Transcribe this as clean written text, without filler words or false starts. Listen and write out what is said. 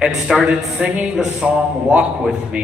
And started singing the song Walk With Me.